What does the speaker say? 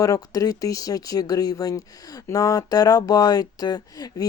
43 тисячі гривень, на терабайт.